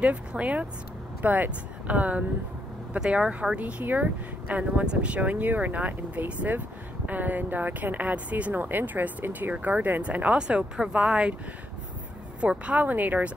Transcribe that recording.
Plants, but they are hardy here, and the ones I'm showing you are not invasive and can add seasonal interest into your gardens and also provide for pollinators.